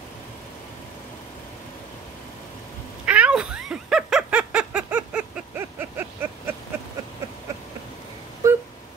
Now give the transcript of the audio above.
Ow! Boop.